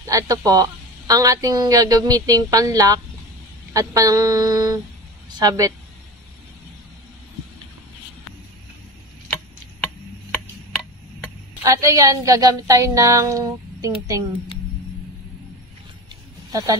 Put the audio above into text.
Ito po, ang ating gagamiting panlock at pang sabit. At ayan, gagamit tayo ng tingting.